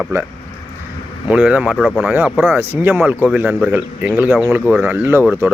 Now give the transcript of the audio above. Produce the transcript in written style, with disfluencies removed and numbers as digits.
3 பேர் தான் மாட்டு விட போனாங்க. அப்புறம் சிங்கம்மாள் கோவில் நண்பர்கள், எங்களுக்கு அவங்களுக்கு ஒரு நல்ல ஒரு தொடர்பு.